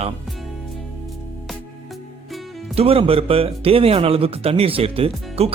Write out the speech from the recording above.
துவரம் பருப்பை தேவையான அளவுக்கு தண்ணீர் சேர்த்து.